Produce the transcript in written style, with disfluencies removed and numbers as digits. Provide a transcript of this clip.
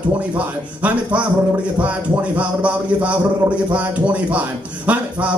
25. I'm at 500, get 525, get 500, get 525. I'm at 5.